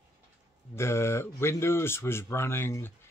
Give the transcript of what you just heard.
The Windows was running.